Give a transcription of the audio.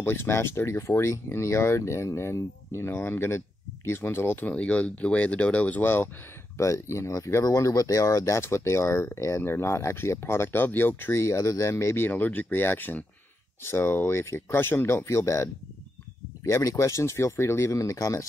Smashed 30 or 40 in the yard, and you know, these ones will ultimately go the way of the dodo as well. But, you know, if you've ever wondered what they are, that's what they are, and they're not actually a product of the oak tree other than maybe an allergic reaction. So if you crush them, don't feel bad. If you have any questions, feel free to leave them in the comment.